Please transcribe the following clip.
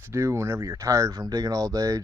To do whenever you're tired from digging all day.